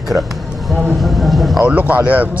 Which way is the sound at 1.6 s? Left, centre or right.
Right.